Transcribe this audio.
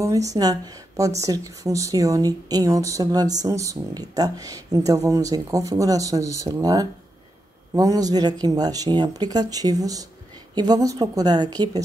Vou ensinar, pode ser que funcione em outros celulares Samsung, tá? Então, vamos em configurações do celular, vamos vir aqui embaixo em aplicativos e vamos procurar aqui,